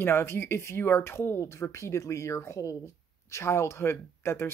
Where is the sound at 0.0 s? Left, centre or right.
Left.